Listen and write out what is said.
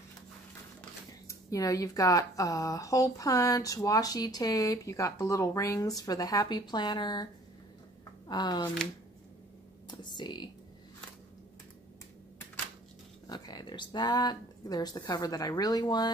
You know, you've got a hole punch, washi tape, you got the little rings for the Happy Planner. Let's see. Okay, there's that. There's the cover that I really want.